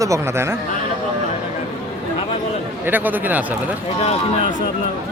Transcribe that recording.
তো বকনা, তাই না? এটা কত কিনা আছে আপনাদের? এটা কিনা আছে আপনার।